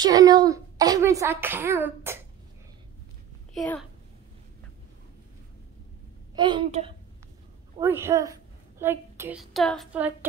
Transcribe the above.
Channel Aaron's account. Yeah. And we have like this stuff like.